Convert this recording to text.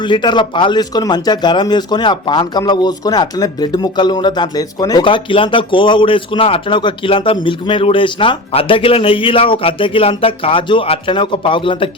లీటర్ల పాలు తీసుకొని మంచిగా గరం చేసుకొని ఆ పానకంలో పోసుకొని అట్లనే బ్రెడ్ ముక్కలు కూడా దాంట్లో వేసుకొని ఒక కిలంతా కోవా కూడా వేసుకున్నా. అట్లనే ఒక కిలంతా మిల్క్ మేడ్ కూడా వేసిన, అర్ధ కిలో నెయ్యిలా ఒక అర్ధ కిలో అంతా కాజు, అట్లనే ఒక పావు కిలో అంతా.